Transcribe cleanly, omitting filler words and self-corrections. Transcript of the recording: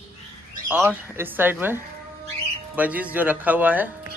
और इस साइड में बजीज जो रखा हुआ है।